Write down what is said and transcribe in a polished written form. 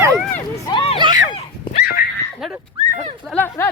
నడు. లా, లా.